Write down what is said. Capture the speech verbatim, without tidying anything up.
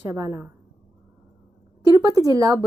షబానా. తిరుపతి జిల్లా.